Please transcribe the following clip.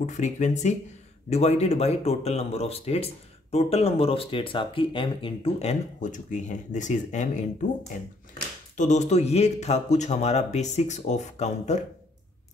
Frequency divided by total number of states. Total number of states आपकी m into n हो चुकी हैं, this is m into n। तो दोस्तों ये था कुछ हमारा basics of counter.